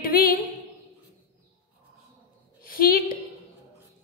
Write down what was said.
Between heat.